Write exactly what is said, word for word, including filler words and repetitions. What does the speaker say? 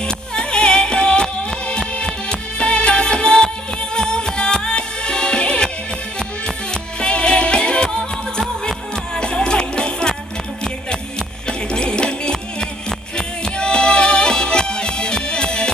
น้อย แฟนเก่าสมุยยังลืมหลาย ใครอื่นไม่รู้ก็ชอบไม่ผ่านน้องไฟน้องฝันก็เพียงแต่พี่แค่พี่คนนี้ คือยอดเดิน